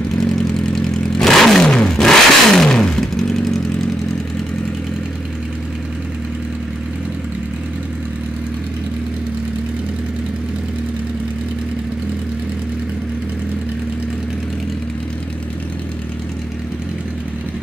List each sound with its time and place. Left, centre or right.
0.2 s vehicle: centre
2.0 s motorcycle: centre